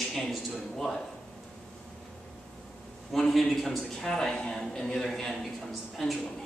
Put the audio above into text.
Hand is doing what. One hand becomes the cat eye hand, and the other hand becomes the pendulum.